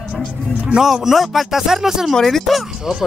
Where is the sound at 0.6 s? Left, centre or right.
Centre.